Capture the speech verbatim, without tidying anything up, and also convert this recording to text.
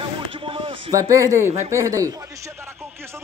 Vai perder, vai perder.